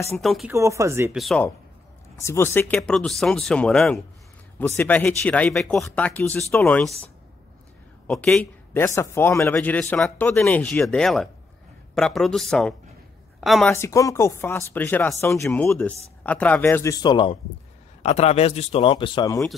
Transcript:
Então o que que eu vou fazer, pessoal? Se você quer produção do seu morango, você vai retirar e vai cortar aqui os estolões, ok? Dessa forma, ela vai direcionar toda a energia dela para a produção. Ah, Márcio, como que eu faço para geração de mudas através do estolão? Através do estolão, pessoal, é muito